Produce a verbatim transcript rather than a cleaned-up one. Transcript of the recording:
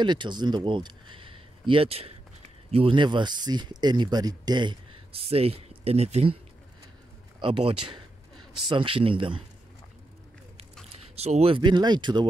In the world. Yet you will never see anybody dare say anything about sanctioning them. So we have been lied to the world.